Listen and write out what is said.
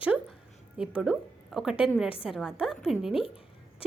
ఇప్పుడు ఒక 10 మినిట్స్ తర్వాత పిండిని